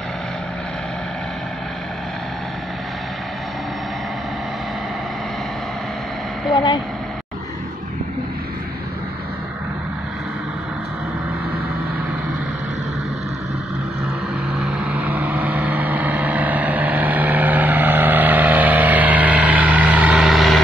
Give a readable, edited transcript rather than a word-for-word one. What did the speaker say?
ตัวอะไร